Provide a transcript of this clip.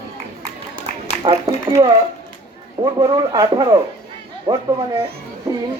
আর তৃতীয় পূর্বরুল 18, বর্তমানে 3।